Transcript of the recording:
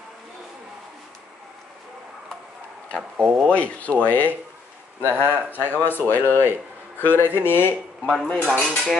ครับโอ้ยสวย นะฮะใช้คำว่าสวยเลยคือในที่นี้มันไม่ล้างแก้